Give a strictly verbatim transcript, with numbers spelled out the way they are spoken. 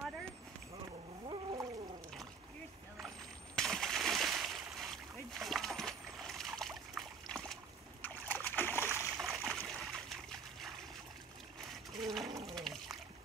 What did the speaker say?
Water? You're silly. Good job.